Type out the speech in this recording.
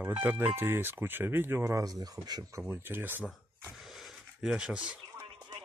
В интернете есть куча видео разных, в общем, кому интересно. Я сейчас.